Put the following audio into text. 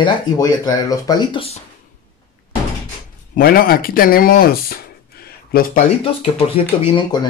Y voy a traer los palitos. Bueno, aquí tenemos los palitos, que por cierto vienen con